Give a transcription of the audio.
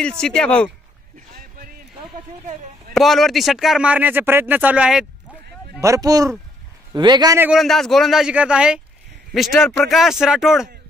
सीत्या भाऊ. बॉलवरती षटकार मारण्याचे प्रयत्न चालू आहेत. भरपूर वेगाने गोलंदाज गोलंदाजी करत आहे मिस्टर प्रकाश राठोड.